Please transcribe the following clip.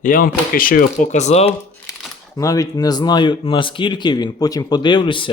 Я вам поки що його показав. Навіть не знаю, наскільки він, потім подивлюся.